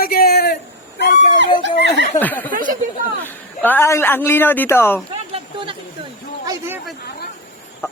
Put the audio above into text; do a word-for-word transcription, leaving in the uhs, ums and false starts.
Again! Welcome, welcome! Ah, ang, ang linaw dito. Oh. Ay, there, but.